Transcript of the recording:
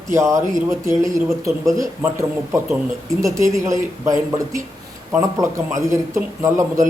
26, 27, 29 மற்றும் 31 இந்த தேதிகளை பயன்படுத்தி பணப்புழக்கம் அதிகரித்தும் நல்ல முதல்.